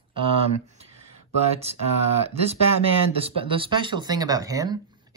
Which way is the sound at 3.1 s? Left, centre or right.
Centre.